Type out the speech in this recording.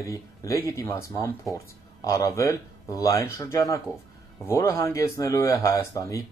Լեգիտիմացման փորձ, առավել լայն շրջանակով, որը հանգեցնելու է Հայաստանի։